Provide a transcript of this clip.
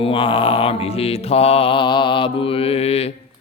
아미타불.